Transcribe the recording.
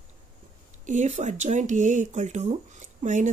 If adjoint A equal to minus